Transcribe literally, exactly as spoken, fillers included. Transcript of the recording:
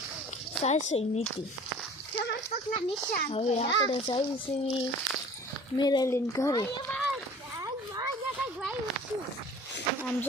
સાસઈ નીતિ. હવે આપણે જઈએ છીએ મેરાલીન ઘરે. આમ.